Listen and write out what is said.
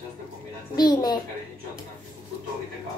Bine.